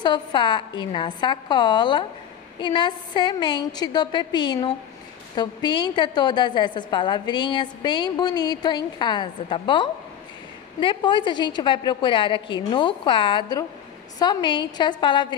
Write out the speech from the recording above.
Sofá e na sacola e na semente do pepino. Então, pinta todas essas palavrinhas bem bonito aí em casa, tá bom? Depois a gente vai procurar aqui no quadro somente as palavrinhas.